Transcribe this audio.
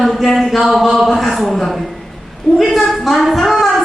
मुद्द्यांनी गाव गाव भकास होऊन जाते. उगीच माणसाला.